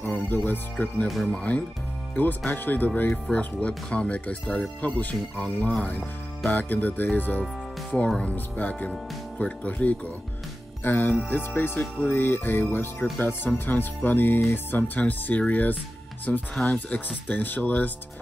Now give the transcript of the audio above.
The Webstrip Nevermind. It was actually the very first webcomic I started publishing online back in the days of forums back in Puerto Rico. And it's basically a web strip that's sometimes funny, sometimes serious, sometimes existentialist.